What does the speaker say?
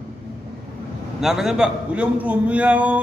Na rengeba ule mtu umiyao.